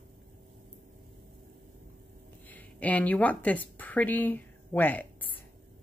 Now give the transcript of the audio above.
And you want this pretty wet.